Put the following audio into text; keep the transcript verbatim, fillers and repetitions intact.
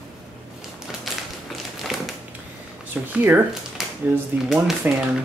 So here is the one fan.